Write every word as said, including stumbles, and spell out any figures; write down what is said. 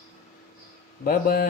Bye-bye.